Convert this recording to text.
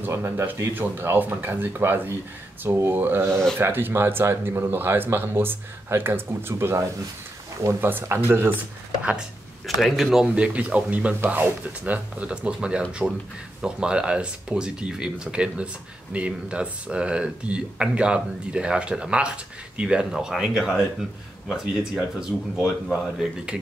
Sondern da steht schon drauf, man kann sich quasi so Fertigmahlzeiten, die man nur noch heiß machen muss, halt ganz gut zubereiten. Und was anderes hat streng genommen wirklich auch niemand behauptet. Ne? Also das muss man ja dann schon nochmal als positiv eben zur Kenntnis nehmen, dass die Angaben, die der Hersteller macht, die werden auch eingehalten. Und was wir jetzt hier halt versuchen wollten, war halt wirklich, kriegt